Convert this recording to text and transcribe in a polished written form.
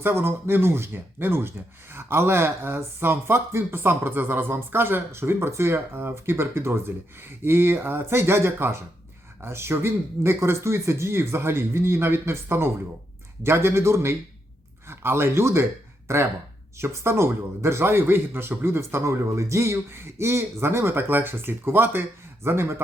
Це воно не нужне, не нужне. Але сам факт, він сам про це зараз вам скаже, що він працює в кіберпідрозділі. І цей дядя каже, що він не користується Дією взагалі, він її навіть не встановлював. Дядя не дурний. Але люди треба, щоб встановлювали. Державі вигідно, щоб люди встановлювали Дію, і за ними так легше слідкувати, за ними так.